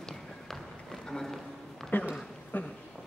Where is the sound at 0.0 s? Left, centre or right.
Centre.